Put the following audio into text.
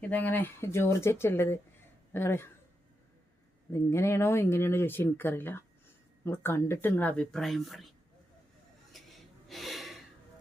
ഇതങ്ങനെ ജോർജറ്റ് അല്ലത്, വേറെ ഇതിങ്ങനെയാണോ ഇങ്ങനെയാണോ ചോദിച്ചാൽ എനിക്കറിയില്ല. നിങ്ങൾ കണ്ടിട്ട് നിങ്ങളെ അഭിപ്രായം പറയും.